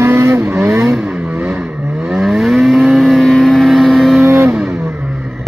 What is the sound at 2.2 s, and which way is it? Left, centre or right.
Vehicle, centre.